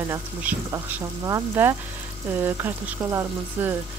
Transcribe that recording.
Qaynatmışıq axşamdan və kartoşkalarımızı.